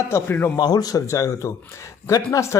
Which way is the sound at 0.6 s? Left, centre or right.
Left.